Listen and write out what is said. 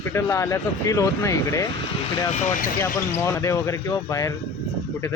हॉस्पिटलला आल्याचं फील होत नाही इकडे. इकडे असं वाटतं की आपण मॉलमध्ये वगैरे किंवा बाहेर कुठेतरी.